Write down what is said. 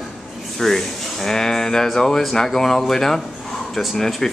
3. And as always, not going all the way down, just an inch before.